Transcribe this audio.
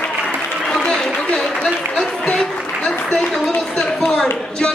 Okay, let's take a little step forward.